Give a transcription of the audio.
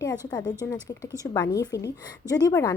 আছো তাদের জন্য আজকে একটা কিছু বানিয়ে ফেলি, যদিও বা।